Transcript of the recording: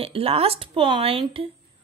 Last point.